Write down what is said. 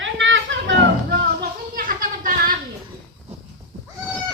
না, রসুন নিয়ে হাতে দাঁড়া।